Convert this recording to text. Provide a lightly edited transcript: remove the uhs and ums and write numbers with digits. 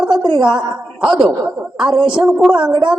ಬರ್ತೈತ್ರಿ ಈಗ. ಹೌದು. ಆ ರೇಷನ್ ಕೊಡು ಅಂಗಡಿ.